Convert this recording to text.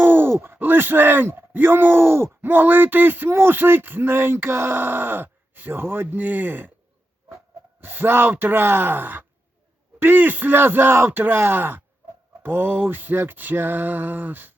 Лишень йому молитись мусить ненька. Сьогодні, завтра, післязавтра, повсякчас.